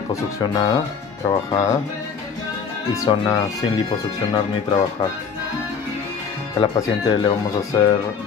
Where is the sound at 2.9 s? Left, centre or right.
Centre.